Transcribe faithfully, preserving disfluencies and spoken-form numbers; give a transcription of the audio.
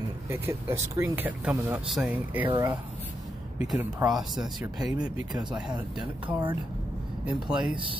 It kept, a screen kept coming up saying error. We couldn't process your payment because I had a debit card in place.